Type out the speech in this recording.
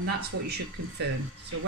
And that's what you should confirm. So